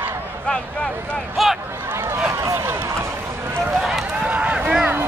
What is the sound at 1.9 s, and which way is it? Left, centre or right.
Run, right.